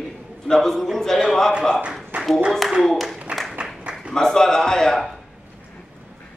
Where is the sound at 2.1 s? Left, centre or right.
Right.